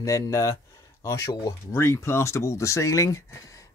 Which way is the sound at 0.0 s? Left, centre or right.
Left.